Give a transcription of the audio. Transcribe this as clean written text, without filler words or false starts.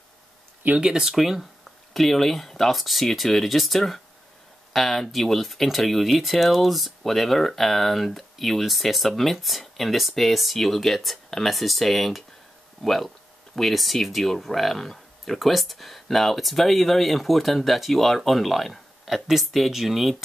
You'll get the screen clearly. It asks you to register, and you will enter your details, whatever, and you will say submit. In this space, you will get a message saying, well, we received your request. Now, it's very, very important that you are online. At this stage, you need